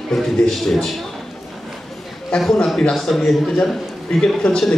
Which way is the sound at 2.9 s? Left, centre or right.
Centre.